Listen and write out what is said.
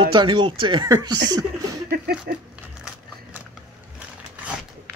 Tiny little tears.